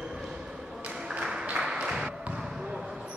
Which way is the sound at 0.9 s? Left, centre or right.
Centre.